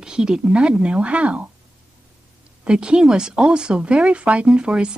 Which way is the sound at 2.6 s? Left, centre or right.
Centre.